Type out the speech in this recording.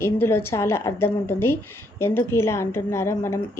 ఇందులో చాలా అర్థం ఉంటుంది. ఎందుకు ఇలా అంటున్నారో మనం.